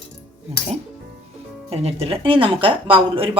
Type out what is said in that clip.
okay, അരിഞ്ഞെടുത്തിട്ട് ഇനി നമുക്ക് ഒരു